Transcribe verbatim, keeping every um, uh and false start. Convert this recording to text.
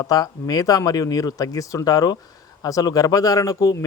మేత మరియు నీరు తగ్గిస్తుంటారు. అసలు గర్భధారణకు.